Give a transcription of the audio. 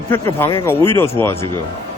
입학교 방해가 오히려 좋아 지금.